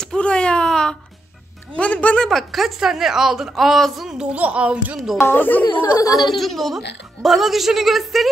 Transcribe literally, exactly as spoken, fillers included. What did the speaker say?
Buraya. Bana, bana bak, kaç tane aldın? Ağzın dolu, avcun dolu. Ağzın dolu, avcun dolu. Bana düşeni göstereyim.